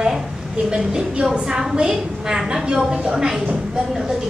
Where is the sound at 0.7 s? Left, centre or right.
Right.